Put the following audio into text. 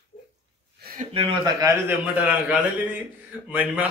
نن ورته قاري صاحب مټه رانغاړلې دي. منمه.